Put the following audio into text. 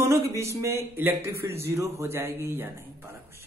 दोनों के बीच में electric field zero हो जाएगी या नहीं, पहला क्वेश्चन।